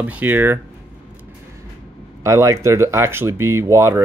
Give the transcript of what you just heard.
Here. I like there to actually be water